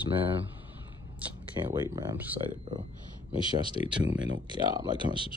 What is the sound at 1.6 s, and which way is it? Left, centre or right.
Speech, centre.